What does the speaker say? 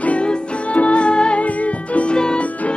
Size.